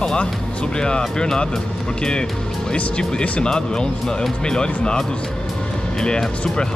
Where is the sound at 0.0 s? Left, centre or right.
Left.